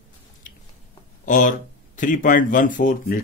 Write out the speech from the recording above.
और 3.14।